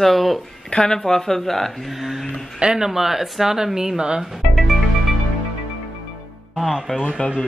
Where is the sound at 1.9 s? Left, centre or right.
Centre.